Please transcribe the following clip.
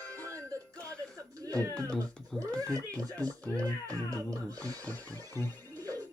I'm the goddess of